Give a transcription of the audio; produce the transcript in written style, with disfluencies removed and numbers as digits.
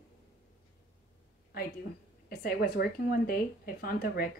I do. As I was working one day, I found a record.